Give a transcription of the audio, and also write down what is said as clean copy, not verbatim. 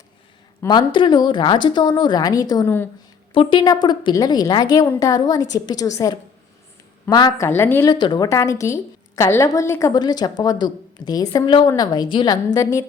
మంత్రులు రాజుతోనూ రాణితోనూ పుట్టినప్పుడు పిల్లలు ఇలాగే ఉంటారు అని చెప్పి చూశారు. మా కళ్ళనీళ్లు తుడవటానికి కళ్ళబొల్లి కబుర్లు చెప్పవద్దు. దేశంలో ఉన్న వైద్యులందరినీ